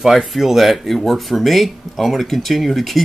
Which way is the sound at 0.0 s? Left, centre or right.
Centre.